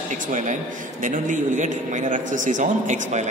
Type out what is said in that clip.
XY line, then only you will get minor axis is on XY line.